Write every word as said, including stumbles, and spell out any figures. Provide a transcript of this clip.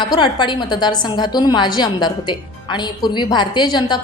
खानापूर आटपाडी मतदारसंघातून माजी आमदार होते आणि पूर्वी भारतीय जनता.